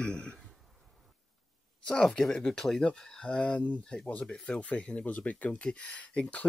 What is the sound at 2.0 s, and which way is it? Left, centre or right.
Speech, centre.